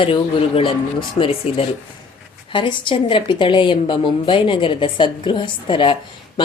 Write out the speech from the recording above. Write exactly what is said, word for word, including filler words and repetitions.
ಗುರುಗಳನ್ನು ಸ್ಮರಿಸಿದರು. ಹರಿಶ್ಚಂದ್ರ ಪಿತಳೆ ಎಂಬ ಮುಂಬೈ ನಗರದ ಸದ್ಗೃಹಸ್ಥರ.